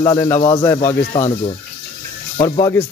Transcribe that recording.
अल्लाह ने नवाजा है पाकिस्तान को। और पाकिस्तान।